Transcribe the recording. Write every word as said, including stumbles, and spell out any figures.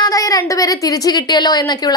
കാണാതായ രണ്ടുപേരെ തിരിച്ചു കിട്ടിയല്ലോ എന്നൊക്കെയുള്ള.